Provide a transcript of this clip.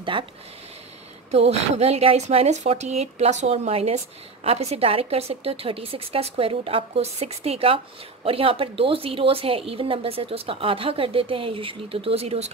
That. तो well guys, -48 plus और minus, आप इसे डायरेक्ट कर सकते हो, 36 का स्क्वायर रूट आपको 6 देगा और यहाँ पर दो जीरोस हैं, इवन नंबर्स है तो उसका आधा कर देते हैं यूजुअली, तो दो जीरोस।